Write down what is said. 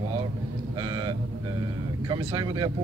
Commissaire au drapeau.